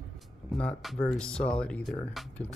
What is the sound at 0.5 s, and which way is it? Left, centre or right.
Speech, centre.